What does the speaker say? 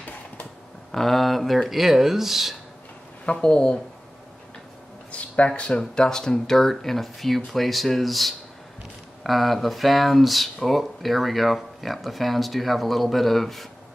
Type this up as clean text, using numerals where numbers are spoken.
There is a couple specks of dust and dirt in a few places. The fans, oh, there we go. Yeah, the fans do have a little bit of